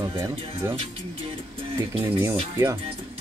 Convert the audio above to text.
Estão vendo? Viu? Pequenininho aqui, ó.